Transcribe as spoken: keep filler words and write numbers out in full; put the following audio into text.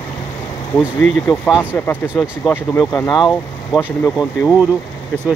Os vídeos que eu faço é para as pessoas que gostam do meu canal, gostam do meu conteúdo, pessoas